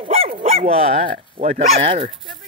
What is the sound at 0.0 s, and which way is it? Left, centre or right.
Speech, right.